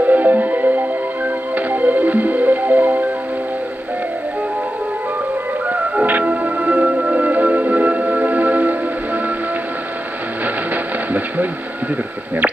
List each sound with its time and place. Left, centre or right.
0.0 s music: right
5.7 s music: right